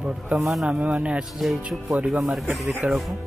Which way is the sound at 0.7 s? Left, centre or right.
Right.